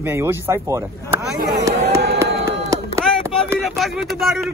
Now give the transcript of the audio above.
Vem, hoje sai fora. Ai, ai, ai. Aí, família, faz muito barulho.